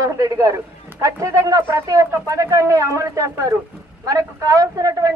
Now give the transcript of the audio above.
రెడ్డి గారు ఖచ్చితంగా ప్రతి ఒక్క పథకాన్ని అమలు చేస్తారు. మనకు కావాల్సినటువంటి.